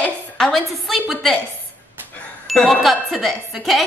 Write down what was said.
I went to sleep with this. Woke up to this, okay?